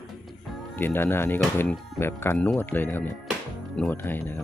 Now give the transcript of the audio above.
เหรียญด้านหน้านี้ก็เป็นแบบการนวดเลยนะครับเนี่ย นวดให้นะครับ